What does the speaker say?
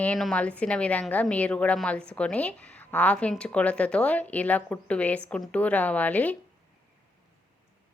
నేను మలిసిన విధంగా మీరు కూడా మలుసుకొని హాఫ్ ఇంచ్ కొలతతో ఇలా కుట్టు వేసుకుంటూ రావాలి.